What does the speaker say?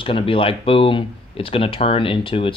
Going to be like, boom, it's going to turn into its